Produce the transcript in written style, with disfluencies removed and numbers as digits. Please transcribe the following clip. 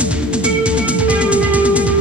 (no speech)